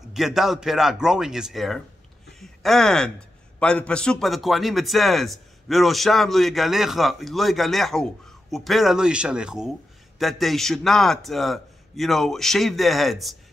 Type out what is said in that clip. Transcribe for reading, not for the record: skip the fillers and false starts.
Gedal Pera, growing his hair. And by the pasuk, by the Kohanim, it says, V'rosham lo yegalechu upera lo yishalechu, that they should not, shave their heads.